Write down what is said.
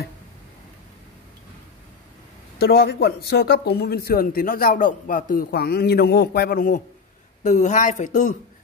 Tôi đo cái cuộn sơ cấp của mô bên sườn thì nó dao động vào từ khoảng, nhìn đồng hồ, quay vào đồng hồ, từ 2,4.